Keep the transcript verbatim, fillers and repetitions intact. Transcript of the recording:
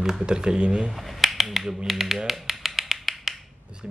Diputar kayak gini, ini juga bunyi juga. Terus.